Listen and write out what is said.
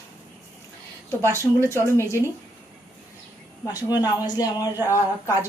তো বাসনগুলো চলো মেজে নিই। বাসনগুলো না মাজলে আমার কাজ।